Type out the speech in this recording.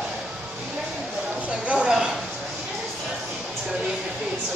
I go though. It's gonna be in your feet, so.